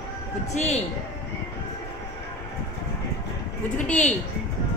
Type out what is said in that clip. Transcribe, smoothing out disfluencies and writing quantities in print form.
Buchi, புச்சிக்குட்டி.